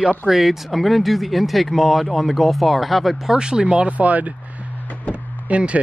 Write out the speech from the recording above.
Upgrades, I'm going to do the intake mod on the Golf R. I have a partially modified intake.